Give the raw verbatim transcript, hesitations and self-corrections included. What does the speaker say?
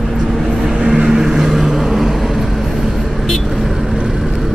(no speech)